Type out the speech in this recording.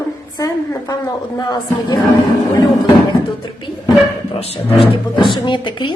Це, напевно, одна з моїх улюблених тут робіт. Прошу, я трошки буду шуміти крісло.